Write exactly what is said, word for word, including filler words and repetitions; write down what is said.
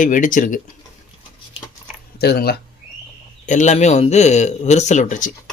வெடிச்சிருக்கு, தெரியுதுங்களா? எல்லாமே வந்து விரிசல் விட்டுருச்சு.